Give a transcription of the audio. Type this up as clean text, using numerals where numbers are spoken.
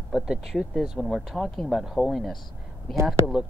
But the truth is, when we're talking about holiness, we have to look